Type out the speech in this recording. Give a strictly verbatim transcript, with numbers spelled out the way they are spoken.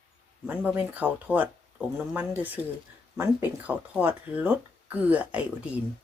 มันบ่แม่นข้าวทอดอมน้ำมันซื่อๆมันเป็นข้าวทอดรสเกลือไอโอดีน